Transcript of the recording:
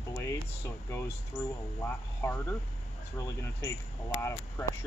Blades, so it goes through a lot harder. It's really going to take a lot of pressure.